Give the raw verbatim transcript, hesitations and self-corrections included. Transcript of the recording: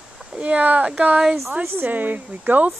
Yeah, guys, I this is weird. say we go.